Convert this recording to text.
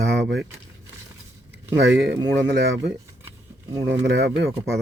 50, ఇంకా 350, 350, ఒక 10.